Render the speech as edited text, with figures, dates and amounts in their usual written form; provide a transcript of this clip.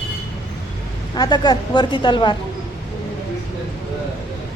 आता कर वरती तलवार.